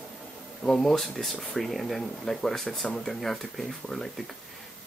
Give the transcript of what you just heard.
Well, most of these are free, and then, like what I said, some of them you have to pay for, like the